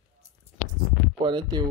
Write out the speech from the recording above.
48.